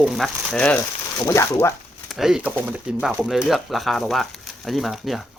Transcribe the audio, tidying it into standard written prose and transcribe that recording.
งนะเออผมก็อยากรู้ว่าเฮ้ยกระพงมันจะกินเปล่าผมเลยเลือกราคาแบบว่าอันนี้มาเนี่ย